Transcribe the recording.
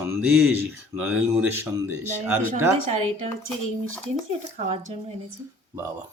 সন্দেশ, নলেন গুড়ের সন্দেশ। আর ওটা? সন্দেশ, আর এটা হচ্ছে এই মিষ্টি এনেছি, এটা খাওয়ার জন্য এনেছি। বাবা।